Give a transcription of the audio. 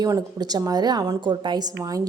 அவனுக்கு பிடிச்ச மாதிரி அவனுக்கு ஒரு டாய்ஸ் வாங்கி.